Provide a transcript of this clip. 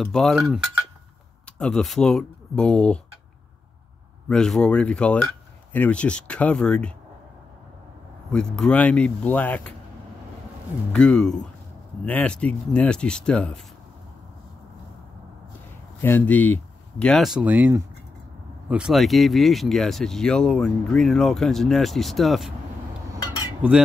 The bottom of the float bowl, reservoir, whatever you call it, and it was just covered with grimy black goo. Nasty, nasty stuff. And the gasoline looks like aviation gas. It's yellow and green and all kinds of nasty stuff. Well, then